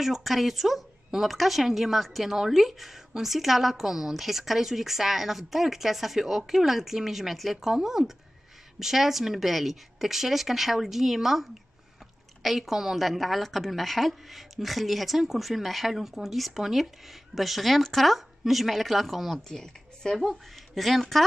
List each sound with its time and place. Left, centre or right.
0.0 s a woman's voice: centre
12.4 s a woman's voice: centre
19.5 s speech: centre
20.2 s a woman's voice: centre